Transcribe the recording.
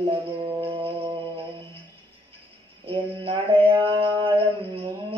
அல்லவோ. என் அடையாளம்.